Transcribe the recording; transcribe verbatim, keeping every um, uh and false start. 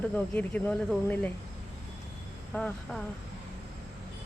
നോക്കിയിരിക്കുന്ന പോലെ തോന്നുന്നില്ലേ? ആഹാ.